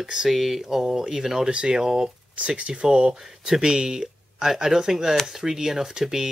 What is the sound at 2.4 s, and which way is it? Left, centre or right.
Speech, right.